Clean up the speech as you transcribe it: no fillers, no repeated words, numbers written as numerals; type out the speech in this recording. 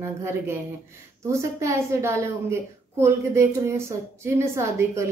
घर गए हैं, तो हो सकता है ऐसे डाले होंगे। खोल के देख रही हूँ सच्ची में शादी कर।